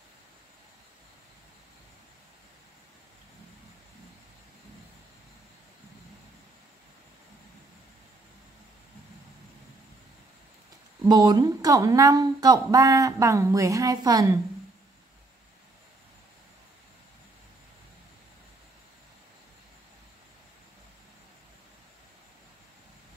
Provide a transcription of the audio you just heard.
4 cộng 5 cộng 3 bằng 12 phần.